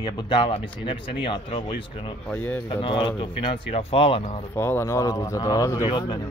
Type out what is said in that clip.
Nije budala, mislim, ne bi se ni ja trovo, iskreno. Pa jebi ga, Kad narod to finansira, hvala narodu. Hvala narodu za Davidov. I od mene.